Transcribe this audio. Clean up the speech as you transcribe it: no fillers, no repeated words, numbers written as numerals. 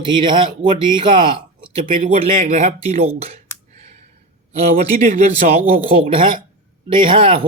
ทีนะฮะงวดนี้ก็จะเป็นงวดแรกนะครับ ที่ลง วันที่1เดือน2 66นะฮะได้